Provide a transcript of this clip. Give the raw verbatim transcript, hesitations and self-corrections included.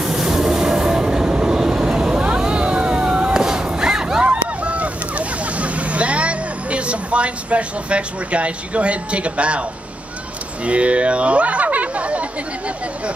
That is some fine special effects work, guys. You go ahead and take a bow. Yeah.